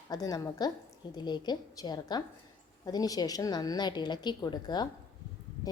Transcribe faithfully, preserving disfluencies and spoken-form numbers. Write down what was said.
അത് നമുക്ക് ഇതിലേക്ക് ചേർക്കാം. അതിനുശേഷം നന്നായിട്ട് ഇളക്കി കൊടുക്കുക.